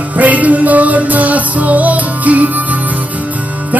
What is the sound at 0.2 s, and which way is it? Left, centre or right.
Music, right.